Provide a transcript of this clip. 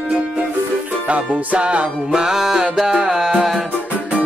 A bolsa arrumada.